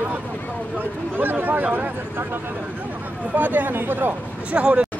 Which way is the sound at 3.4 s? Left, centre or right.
Right.